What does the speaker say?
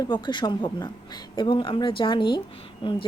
পক্ষে সম্ভব না। এবং আমরা জানি যে।